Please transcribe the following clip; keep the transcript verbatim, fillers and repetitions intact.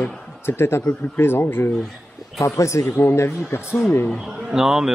C'est peut-être un peu plus plaisant. Je... Enfin, après, c'est mon avis perso, mais... Non, mais.